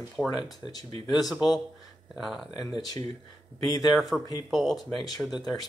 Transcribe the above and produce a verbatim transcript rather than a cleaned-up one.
Important that you be visible uh, and that you be there for people to make sure that they're